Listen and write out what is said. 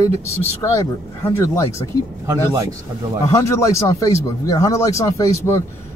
Subscriber, 100 likes. I keep 100 likes. 100 likes. 100 likes on Facebook. If we get 100 likes on Facebook,